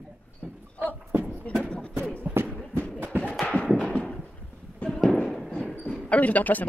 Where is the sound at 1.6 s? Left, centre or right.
Left.